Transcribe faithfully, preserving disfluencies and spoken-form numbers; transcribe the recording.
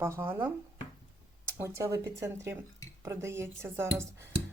Погана. Оця в Епіцентрі продається зараз.